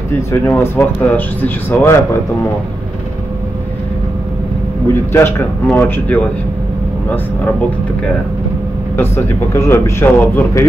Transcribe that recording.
Сегодня у нас вахта 6-часовая, поэтому будет тяжко, но а что делать? У нас работа такая. Сейчас, кстати, покажу, обещал обзор каюты.